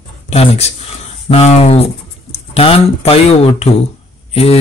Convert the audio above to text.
Tan x. Now tan pi over 2 is